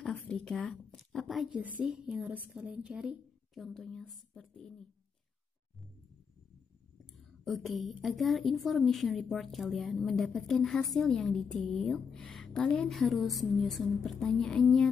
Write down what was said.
Afrika, apa aja sih yang harus kalian cari? Contohnya seperti ini. Oke, agar information report kalian mendapatkan hasil yang detail, kalian harus menyusun pertanyaannya.